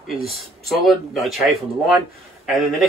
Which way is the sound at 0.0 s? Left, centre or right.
Centre.